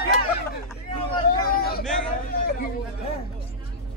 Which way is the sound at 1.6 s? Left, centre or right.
Left.